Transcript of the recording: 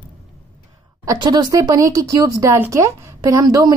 अच्छा दोस्तों, पनीर की क्यूब्स डाल के फिर हम 2 मिनट।